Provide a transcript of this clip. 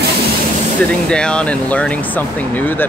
Sitting down and learning something new that